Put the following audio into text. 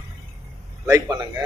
Like பண்ணுங்கள்.